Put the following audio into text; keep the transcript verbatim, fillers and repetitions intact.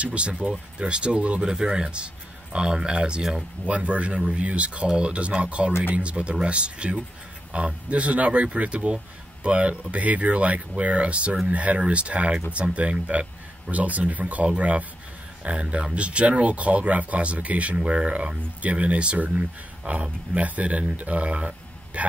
Super simple, there's still a little bit of variance. Um, as you know, one version of reviews call does not call ratings, but the rest do. Um, this is not very predictable, but a behavior like where a certain header is tagged with something that results in a different call graph, and um, just general call graph classification where um, given a certain um, method and uh,